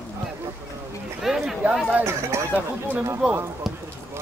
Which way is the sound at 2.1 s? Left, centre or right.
Right.